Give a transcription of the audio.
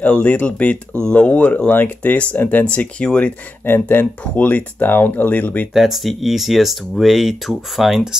A little bit lower like this, and then secure it and then pull it down a little bit. That's the easiest way to find